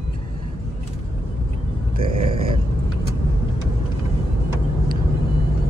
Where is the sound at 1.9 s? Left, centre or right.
Right.